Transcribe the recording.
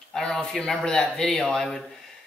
I don't know if you remember that video. I would